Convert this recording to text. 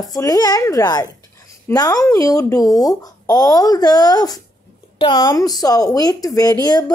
Carefully and write. Now you do all the terms with variable.